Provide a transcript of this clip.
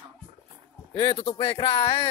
Tutup ekra ae.